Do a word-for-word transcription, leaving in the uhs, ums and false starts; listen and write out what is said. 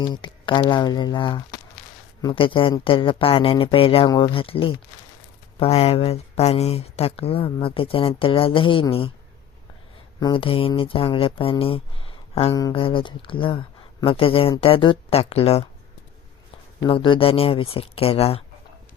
टिक्का लावलेला. मग त्याच्यानंतर पाण्याने पहिले आंघोळ घातली, पायावर पाणी टाकलं. मग त्याच्यानंतर दहीने, मग दहीने चांगल्यापणे अंगाला धुतलं. मग त्याच्यानंतर दूध टाकलं, मग दुधाने अभिषेक केला.